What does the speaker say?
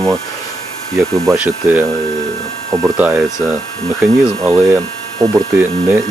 Як ви бачите, обертається механізм, але оберти не